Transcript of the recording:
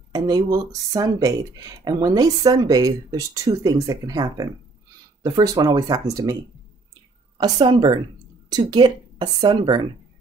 And they will sunbathe. And when they sunbathe, there's two things that can happen. The first one always happens to me. A sunburn. To get a sunburn.